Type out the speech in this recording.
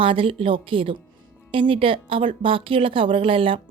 വാതിൽ ലോക്ക് ചെയ്തു. എന്നിട്ട് അവൾ ബാക്കിയുള്ള കവറുകളെല്ലാം